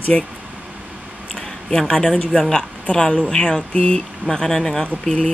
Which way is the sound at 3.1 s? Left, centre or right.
Centre.